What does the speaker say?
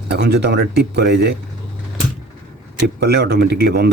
এখন যদি আমরা টিপ করে, এই যে টিপ করলে অটোমেটিকলি বন্ধ।